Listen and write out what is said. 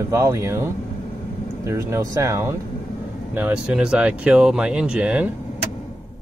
Volume, there's no sound. Now as soon as I kill my engine,